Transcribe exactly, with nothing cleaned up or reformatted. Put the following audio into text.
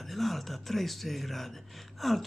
L'altra tre sei gradi, l'altro.